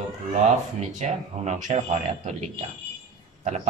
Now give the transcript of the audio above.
লব নিচে ভগ্নাংশের হর এত লিটার। তাহলে।